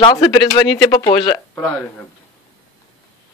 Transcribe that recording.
Пожалуйста, перезвоните попозже. Правильно.